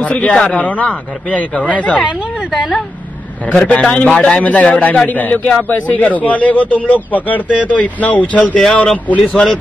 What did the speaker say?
दूसरे की कार करो ना, घर पे जाके करो ना ये सब। टाइम नहीं मिलता है ना। घर पे टाइम नहीं मिलता, टाइम मिलता है, गाड़ी में लेके आप ऐसे ही करोगे। पुलिस वाले को तुम लोग पकड़ते हैं तो इतना उछलते हैं, और हम पुलिस वाले।